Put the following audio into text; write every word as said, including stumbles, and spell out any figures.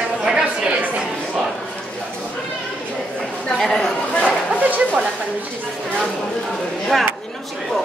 Ragazzi e ragazzini, Quanto ci vuole a fare un cestino? Guardi, non si può.